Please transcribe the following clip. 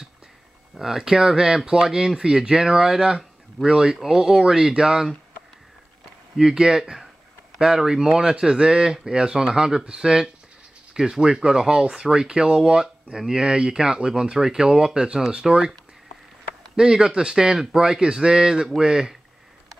Caravan plug-in for your generator, really already done. You get battery monitor there, it's on 100% because we've got a whole 3 kilowatt, and yeah, you can't live on 3 kilowatt, that's another story. Then you got the standard breakers there that we're